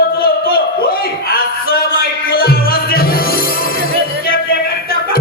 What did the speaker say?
होतो. होय. असं बायकोला आवाज देतो. इतक्या वेगात.